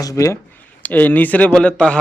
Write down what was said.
আসবে। এই নিচেরে বলে তাহা।